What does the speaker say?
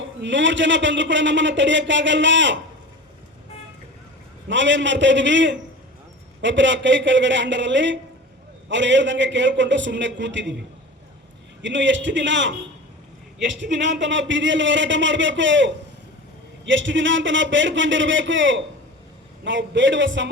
100 ಜನ ಬಂದ್ರು ಕೂಡ ನಮ್ಮನ್ನ ತಡೆಯಕ್ಕಾಗಲ್ಲ. ನಾವೇನ್ ಮಾಡ್ತಾ ಇದೀವಿ? ಒಬ್ಬರ ಕೈ ಕೆಳಗಡೆ ಅಂಡರಲ್ಲಿ ಅವ್ರು ಹೇಳ್ದಂಗೆ ಕೇಳ್ಕೊಂಡು ಸುಮ್ಮನೆ ಕೂತಿದೀವಿ. ಇನ್ನು ಎಷ್ಟು ದಿನ, ಎಷ್ಟು ದಿನ ಅಂತ ನಾವು ಬೀದಿಯಲ್ಲಿ ಹೋರಾಟ ಮಾಡಬೇಕು? ಎಷ್ಟು ದಿನ ಅಂತ ನಾವು ಬೇಡ್ಕೊಂಡಿರ್ಬೇಕು? ನಾವು ಬೇಡುವ.